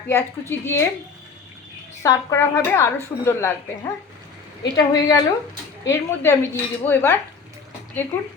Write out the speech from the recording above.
পেঁয়াজ কুচি দিয়ে সার্ভ করা হবে, আরও সুন্দর লাগবে। হ্যাঁ, এটা হয়ে গেল। এর মধ্যে আমি দিয়ে দেবো এবার দেখুন।